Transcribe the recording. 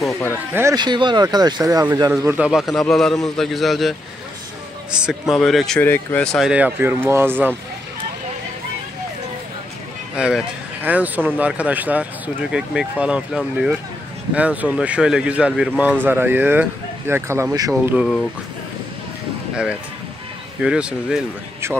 Kooperatif. Her şey var arkadaşlar ya, anlayacağınız burada. Bakın ablalarımız da güzelce sıkma börek, çörek vesaire yapıyor. Muazzam. Evet. En sonunda arkadaşlar sucuk ekmek falan filan diyor. En sonunda şöyle güzel bir manzarayı yakalamış olduk. Evet. Görüyorsunuz değil mi? Çok